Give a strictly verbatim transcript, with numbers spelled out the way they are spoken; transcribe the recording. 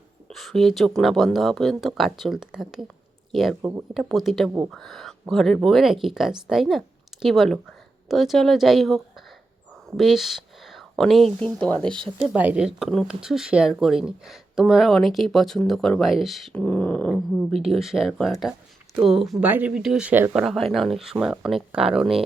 শুয়ে চোখ না বন্ধ হওয়া পর্যন্ত কাজ চলতে থাকে। কী আর করবো, এটা প্রতিটা বউ ঘরের বউয়ের একই কাজ, তাই না? কি বলো? তো চলো যাই হোক, বেশ অনেক দিন তোমাদের সাথে বাইরের কোনো কিছু শেয়ার করিনি। তোমরা অনেকেই পছন্দ করো বাইরের ভিডিও শেয়ার করাটা। তো বাইরে ভিডিও শেয়ার করা হয় না অনেক সময়, অনেক কারণে।